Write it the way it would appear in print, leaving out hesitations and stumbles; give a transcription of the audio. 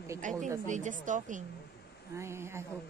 I think they just talking. I hope.